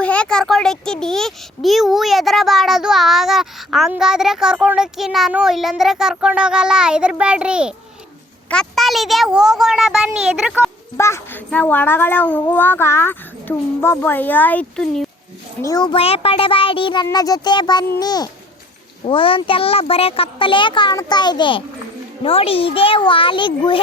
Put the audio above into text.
ಗುಹೆ ಕರ್ಕೊಂಡು ಹೋಗ್ತೀನಿ, ನೀವು ಹೆದರಬಾರದು. ಆಗ ಹಂಗಾದ್ರೆ ಕರ್ಕೊಂಡು ಹೋಗ್ತೀನಿ ನಾನು, ಇಲ್ಲಾಂದ್ರೆ ಕರ್ಕೊಂಡು ಹೋಗಲ್ಲ, ಹೆದರ್ಬೇಡ್ರಿ. ಕತ್ತಲಿದೆ, ಹೋಗೋಣ ಬನ್ನಿ, ಎದ್ರಕೋ ಬಾ. ನಾವು ಒಳಗಡೆ ಹೋಗುವಾಗ ತುಂಬ ಭಯ ಇತ್ತು. ನೀವು ಭಯ ಪಡಬೇಡಿ, ನನ್ನ ಜೊತೆ ಬನ್ನಿ. ಹೋದಂತೆಲ್ಲ ಬರೇ ಕತ್ತಲೇ ಕಾಣ್ತಾ ಇದೆ ನೋಡಿ. ಇದೇ ವಾಲಿ ಗುಹೆ.